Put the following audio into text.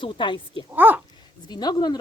Sułtańskie. Z winogron.